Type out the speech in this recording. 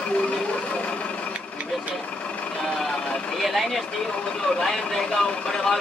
जैसे ये लाइनेस थी, वो जो लायन रहेगा वो बड़े बाल।